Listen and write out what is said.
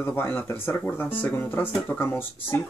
Dedo va en la tercera cuerda, segundo traste, tocamos 5.